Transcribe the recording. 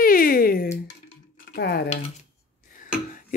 Para.